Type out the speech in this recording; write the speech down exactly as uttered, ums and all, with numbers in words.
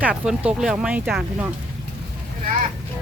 กาศฝนตกแล้วไม่จ้าพี่น้อง